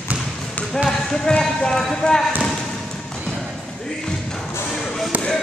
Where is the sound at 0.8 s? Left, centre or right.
Centre.